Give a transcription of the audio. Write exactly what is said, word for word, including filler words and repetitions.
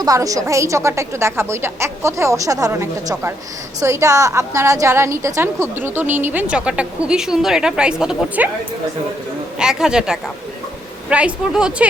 বারোশো। ভাই, এই চকারটা একটু দেখাবো, এটা এক কথায় অসাধারণ একটা চকার। সো এটা আপনারা যারা নিতে চান খুব দ্রুত নিয়ে নেবেন, চকারটা খুবই সুন্দর। এটা প্রাইস কত পড়ছে? এক হাজার টাকা প্রাইস পড়বে হচ্ছে।